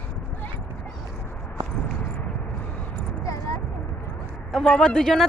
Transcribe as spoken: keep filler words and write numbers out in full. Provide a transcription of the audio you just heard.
বাবা দুজনা।